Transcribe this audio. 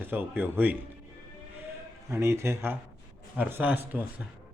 त्याचा उपयोग होईल. आणि इथे हा आरसा असतो असा.